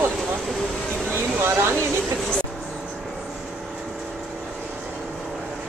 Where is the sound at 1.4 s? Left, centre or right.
Right.